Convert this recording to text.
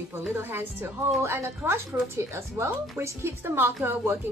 For little hands to hold and a crush-proof tip as well, which keeps the marker working.